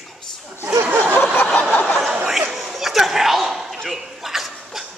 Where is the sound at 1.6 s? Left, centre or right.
Left.